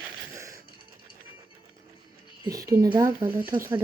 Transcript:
Üstüne daha Galatasaray.